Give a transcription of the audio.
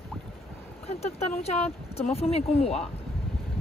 看大龙虾怎么分辨公母啊？